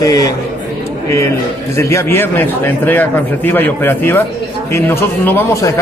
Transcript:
Desde el día viernes la entrega administrativa y operativa, y nosotros no vamos a dejar.